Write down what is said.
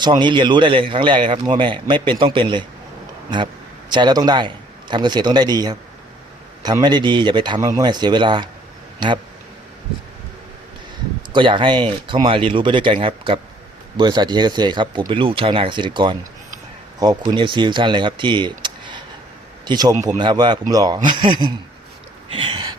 ช่องนี้เรียนรู้ได้เลยครั้งแรกเลยครับพ่อแม่ไม่เป็นต้องเป็นเลย นะครับ ใช้แล้วต้องได้ทำเกษตรต้องได้ดีครับ ทำไม่ได้ดีอย่าไปทำพ่อแม่เสียเวลา นะครับ ก็อยากให้เข้ามาเรียนรู้ไปด้วยกันครับ กับบริษัทเกษตรครับ ผมเป็นลูกชาวนาเกษตรกร ขอบคุณ FC ทุกท่านเลยครับ ที่ชมผมนะครับว่าผมหล่อ